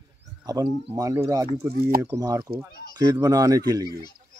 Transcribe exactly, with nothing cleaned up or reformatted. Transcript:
अपन मान लो राजू को दिए हैं कुम्हार को खेत बनाने के लिए।